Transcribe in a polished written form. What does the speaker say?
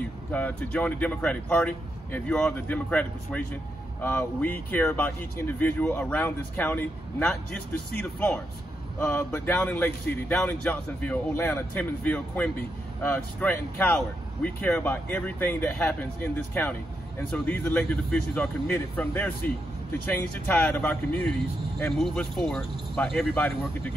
To join the Democratic Party, if you are of the Democratic persuasion. We care about each individual around this county, not just the seat of Florence, but down in Lake City, down in Johnsonville, Olana, Timmonsville, Quimby, Scranton, Coward. We care about everything that happens in this county. And so these elected officials are committed from their seat to change the tide of our communities and move us forward by everybody working together.